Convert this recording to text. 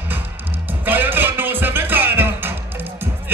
Cause you don't know, say me kinda.